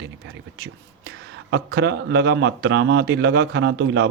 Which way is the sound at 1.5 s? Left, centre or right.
Right.